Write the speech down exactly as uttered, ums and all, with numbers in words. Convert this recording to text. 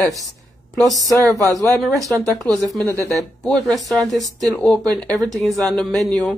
Plus servers. Why my restaurant are closed if me not there? Both restaurant is still open. Everything is on the menu.